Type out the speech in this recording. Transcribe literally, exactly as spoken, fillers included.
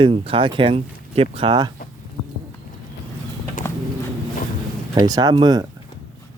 ตึงขาแข็งเจ็บขา ไข้สามมื้อ.